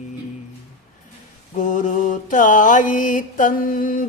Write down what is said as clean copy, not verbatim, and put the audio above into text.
ಗುರು ತಾಯಿ ತಂದೆ.